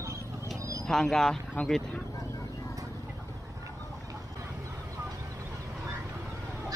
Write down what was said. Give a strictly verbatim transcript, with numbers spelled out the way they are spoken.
Hàng gà, hàng vịt.